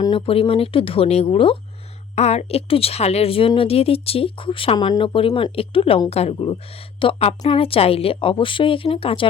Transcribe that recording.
সামান্য পরিমাণ একটু ধনে গুঁড়ো, আর একটু ঝালের জন্য দিয়ে দিচ্ছি খুব সামান্য পরিমাণ একটু লঙ্কার গুঁড়ো। তো আপনারা চাইলে অবশ্যই এখানে কাঁচা